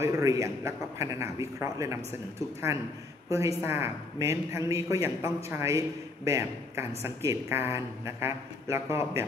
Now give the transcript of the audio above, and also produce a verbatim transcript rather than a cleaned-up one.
อยเรียง และก็พรรณนาวิเคราะห์และนำเสนอทุกท่าน เพื่อให้ทราบแม้นทั้งนี้ก็ยังต้องใช้แบบการสังเกตการณ์นะคะ แล้วก็แบบ